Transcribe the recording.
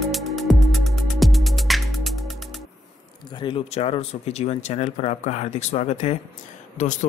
घरेलू उपचार और सुखी जीवन चैनल पर आपका हार्दिक स्वागत है। दोस्तों,